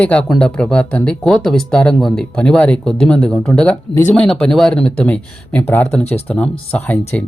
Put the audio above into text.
కాకుండా ప్రభా తండ్రి, కోత విస్తారంగా ఉంది, పనివారి కొద్ది మందిగా ఉంటుండగా నిజమైన పనివారి నిమిత్తమే మేము ప్రార్థన చేస్తున్నాం, సహాయం చేయండి.